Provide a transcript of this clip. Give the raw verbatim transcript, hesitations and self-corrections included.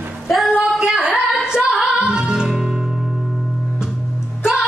De lo que has hecho.